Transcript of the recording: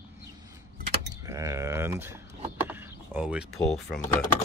And always pull from the